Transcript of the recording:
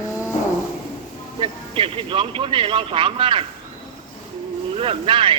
72 ชุดเนี่ยเราสามารถ เลือกได้